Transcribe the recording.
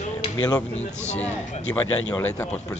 Milovníci divadelního léta pod.